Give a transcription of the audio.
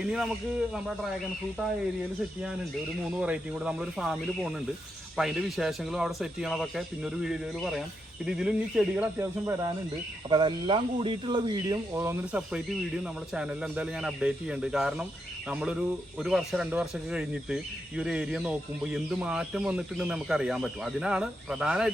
ഇനി നമുക്ക് നമ്മുടെ ഡ്രാഗൺ ഫ്രൂട്ട് ആ ഏരിയയിൽ സെറ്റ് ചെയ്യാനുണ്ട്. ഒരു 3 വെറൈറ്റിയും കൂടെ നമ്മളൊരു ഫാമിൽ പോകുന്നുണ്ട്. അപ്പം അതിന്റെ വിശേഷങ്ങളും അവിടെ സെറ്റ് ചെയ്യണതൊക്കെ പിന്നെ ഒരു വീഡിയോയിൽ പറയാം. പിന്നെ ഇതിലും ഇനി ചെടികൾ അത്യാവശ്യം വരാനുണ്ട്. അപ്പോൾ അതെല്ലാം കൂടിയിട്ടുള്ള വീഡിയോ ഓരോന്നൊരു സെപ്പറേറ്റ് വീഡിയോ നമ്മുടെ ചാനലിൽ എന്തായാലും ഞാൻ അപ്ഡേറ്റ് ചെയ്യുന്നുണ്ട്. കാരണം നമ്മളൊരു വർഷം 2 വർഷമൊക്കെ കഴിഞ്ഞിട്ട് ഈ ഒരു ഏരിയ നോക്കുമ്പോൾ എന്ത് മാറ്റം വന്നിട്ടുണ്ടെന്ന് നമുക്കറിയാൻ പറ്റും. അതിനാണ് പ്രധാനമായിട്ടും.